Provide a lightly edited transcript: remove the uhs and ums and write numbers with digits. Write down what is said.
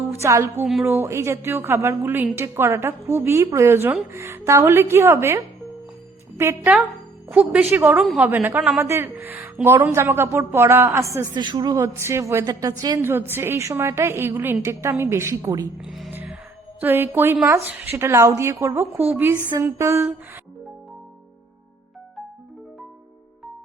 চাল কুমড়ো এই জাতীয় খাবারগুলো ইনটেক করাটা খুবই প্রয়োজন। তাহলে কি হবে, পেটটা খুব বেশি গরম হবে না, কারণ আমাদের গরম জামা কাপড় পরা আস্তে আস্তে শুরু হচ্ছে, ওয়েদারটা চেঞ্জ হচ্ছে, এই সময়টায় এইগুলো ইনটেকটা আমি বেশি করি। তো এই কই মাছ সেটা লাউ দিয়ে করব, খুবই সিম্পল।